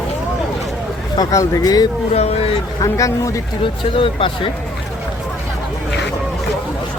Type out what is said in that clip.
সকাল থেকে পুরো ওই হানগাং নদীর তীর হচ্ছে তো ওই পাশে।